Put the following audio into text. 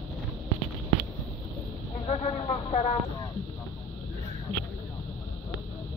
میرزا جان محترم.